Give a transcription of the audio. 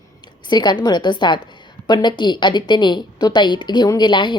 श्रीकांत म्हणत असतात, पण नक्की आदित्यने तो ताईत घेऊन गेला आहे.